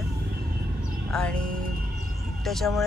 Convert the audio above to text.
आणि त्याच्यामुळे.